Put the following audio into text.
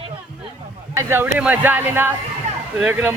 जेवढी मजा आली ना, एक नंबर.